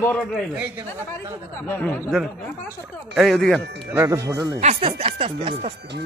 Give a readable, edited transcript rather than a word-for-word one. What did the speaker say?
এই ওদিকে একটা ফটো। আস্তে আস্তে আস্তে আস্তে আস্তে।